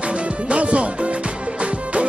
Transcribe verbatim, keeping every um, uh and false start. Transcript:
That's all.